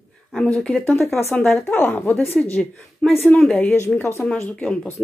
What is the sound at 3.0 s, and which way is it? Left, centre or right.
Speech, centre.